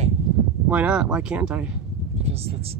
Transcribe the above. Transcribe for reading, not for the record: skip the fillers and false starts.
Why not? Why can't I? Because that's